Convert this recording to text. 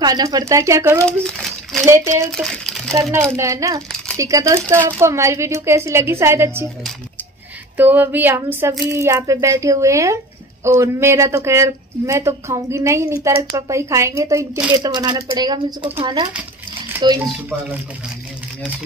खाना पड़ता है, क्या करूँ, अब लेते हैं तो करना होना है ना। ठीक है दोस्तों, आपको हमारी वीडियो कैसी लगी, शायद अच्छी। तो अभी हम सभी यहाँ पे बैठे हुए हैं और मेरा तो खैर मैं तो खाऊंगी नहीं, नीता पापा ही खाएंगे, तो इनके लिए तो बनाना पड़ेगा मुझको खाना। तो।